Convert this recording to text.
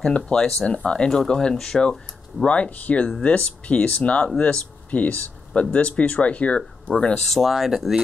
Into place, and Angel, go ahead and show right here this piece, not this piece, but this piece right here. We're going to slide these.